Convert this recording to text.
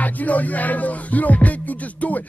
You know you animal. You don't think, you just do it.